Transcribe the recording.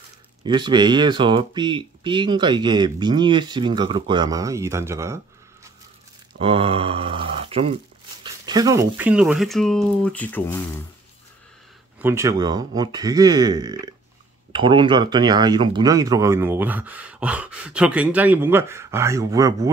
USB-A에서 B인가 이게 미니 USB인가 그럴 거야 아마 이 단자가. 좀 최소한 5핀으로 해주지 좀. 본체고요. 되게 더러운 줄 알았더니 아, 이런 문양이 들어가 있는 거구나. 저 굉장히 뭔가 아, 이거 뭐야.